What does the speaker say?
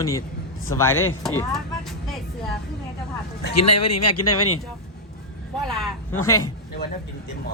นี่สบายเลยพี่ มาได้เสือคือแม่เจ้าภาพ กินได้ไหมนี่แม่กินได้ไหมนี่ ว่าล่ะ ไม่ ในวันนี้กินเต็มหม้อ